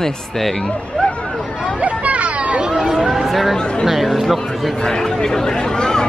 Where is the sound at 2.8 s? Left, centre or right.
Centre.